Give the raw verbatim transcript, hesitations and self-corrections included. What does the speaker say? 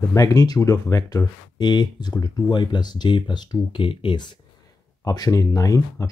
The magnitude of vector A is equal to two i plus j plus two k is option A nine,